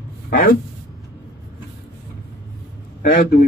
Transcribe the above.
How do we